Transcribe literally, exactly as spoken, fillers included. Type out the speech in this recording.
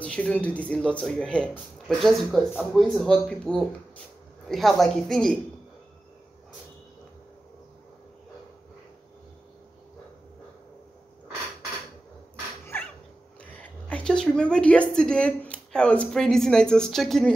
You shouldn't do this a lot on your hair, but just because I'm going to hug people, you have like a thingy. I just remembered yesterday I was praying this and it was choking me.